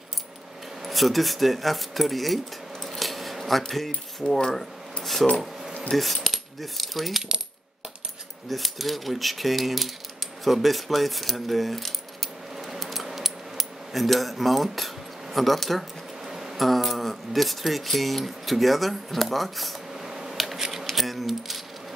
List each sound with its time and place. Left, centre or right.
0.8 s speech: centre
4.2 s speech: centre
5.4 s a sound: centre
6.2 s speech: centre
8.5 s speech: centre
12.5 s keys jangling: centre
15.3 s speech: centre
16.3 s a sound: centre
16.5 s speech: centre
19.9 s a sound: centre
20.3 s scissors: centre
20.8 s keys jangling: centre